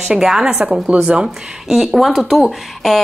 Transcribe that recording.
Chegar nessa conclusão. E o AnTuTu é